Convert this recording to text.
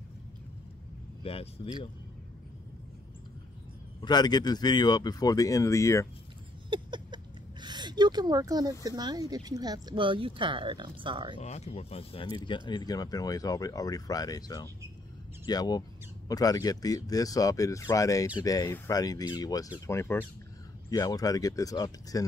That's the deal. We'll try to get this video up before the end of the year. You can work on it tonight if you have to. Well, you're tired. I'm sorry. Oh, I can work on it tonight. I need to get them up anyway. It's already Friday, so yeah, we'll try to get this up. It is Friday today. Friday the, what's it, 21st? Yeah, we'll try to get this up tonight.